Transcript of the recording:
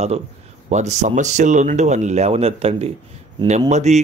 వారి సమస్యల్లో నుండి వారిని లేవనెత్తండి. నెమ్మది.